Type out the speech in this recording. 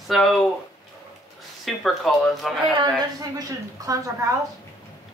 So, Super Cola is what I'm gonna have next. Hang on, don't you think we should cleanse our palates?